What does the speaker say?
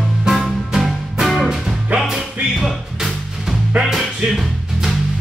Got the fever, early too.